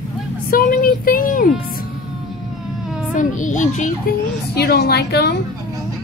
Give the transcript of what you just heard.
So many things. Some EEG things. You don't like them?